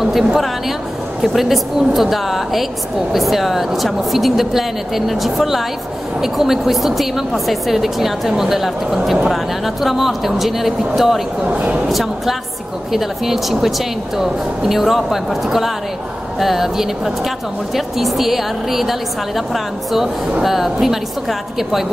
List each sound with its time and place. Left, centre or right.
0.0 s a woman's voice: centre
11.4 s a woman's voice: right
11.9 s a woman's voice: centre